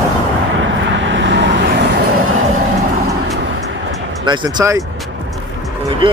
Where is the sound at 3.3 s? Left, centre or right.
Right.